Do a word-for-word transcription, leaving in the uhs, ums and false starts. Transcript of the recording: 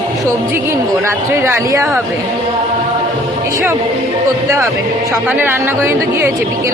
সবজি কিনবো, রাত্রে ডালিয়া হবে, এসব করতে হবে। সকালে রান্না করে তো কি হয়েছে, বিকেল।